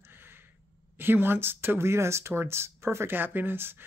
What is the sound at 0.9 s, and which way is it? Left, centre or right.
Speech, right.